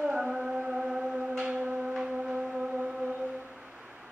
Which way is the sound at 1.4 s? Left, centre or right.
Right.